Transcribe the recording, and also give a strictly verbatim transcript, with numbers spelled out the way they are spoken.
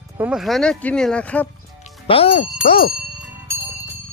ผมมาหาแนวกินนี่แหละครับ ไปเอา